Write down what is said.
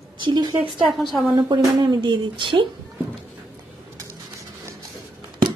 Chilli ফ্লেক্সটা এখন সামান্য পরিমাণে আমি দিয়ে দিচ্ছি।